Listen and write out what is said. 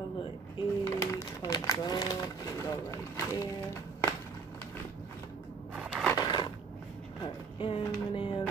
Little egg, her gum can go right there. Her M&M's.